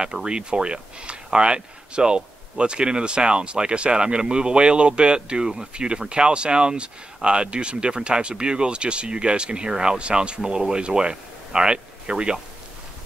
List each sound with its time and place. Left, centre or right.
0.0 s speech: right